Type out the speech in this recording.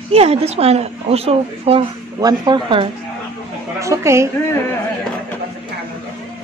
Yeah, this one also for one for her. It's okay.